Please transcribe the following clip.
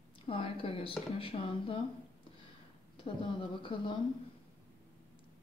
Harika gözüküyor şu anda. Tadına da bakalım.